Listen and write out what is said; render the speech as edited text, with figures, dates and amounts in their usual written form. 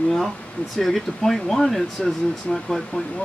Well, let's see, I get to 0.1 and it says it's not quite 0.1.